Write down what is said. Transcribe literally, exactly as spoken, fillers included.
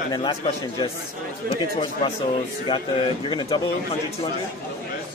And then last question, just looking towards Brussels, you got the, you're gonna double hundred, two hundred?